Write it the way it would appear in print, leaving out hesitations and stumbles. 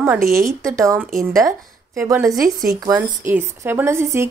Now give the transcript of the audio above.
And eighth term in the Fibonacci sequence is. Fibonacci.